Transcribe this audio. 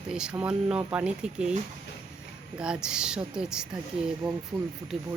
তো এই সামান্য পানি থেকেই গাছ সতেজ থাকে এবং ফুল ফুটে।